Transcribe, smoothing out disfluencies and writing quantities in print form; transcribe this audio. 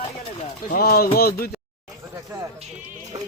হ্যাঁ, দুই।